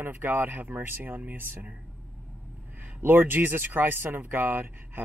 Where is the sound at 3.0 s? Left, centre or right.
Right.